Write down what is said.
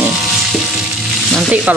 Nanti kalau